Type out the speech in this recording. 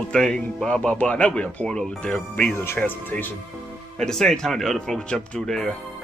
Thing, blah, blah, blah. That way a portal with their means of transportation. At the same time, the other folks jump through there.